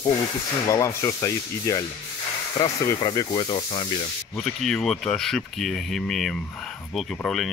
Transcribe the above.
По выпускным валам все стоит идеально. Трассовый пробег у этого автомобиля. Вот такие вот ошибки имеем в блоке управления.